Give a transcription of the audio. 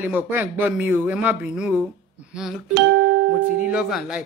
Lè mọ̀ pé ẹ̀ ń gbọ́ mi o, ẹ má bínú o. Ok, mo ti rí love and like.